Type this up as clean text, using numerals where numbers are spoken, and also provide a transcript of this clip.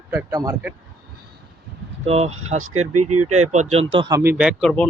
একটা মার্কেট। তো আজকের ভিডিওটা এ পর্যন্ত, আমি ব্যাক করব।